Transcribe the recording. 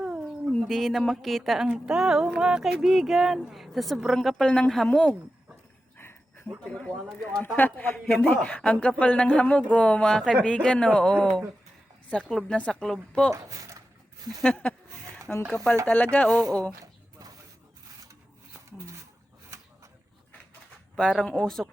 Hindi na makita ang tao, mga kaibigan. Sa sobrang kapal ng hamog. Hindi, ang kapal ng hamog, oh, mga kaibigan, oo. Saklob na saklob po. Ang kapal talaga, oo. Parang usok.